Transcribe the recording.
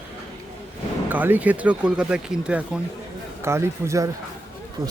কালীক্ষেত্র কলকাতায় কিন্তু এখন কালী পূজার।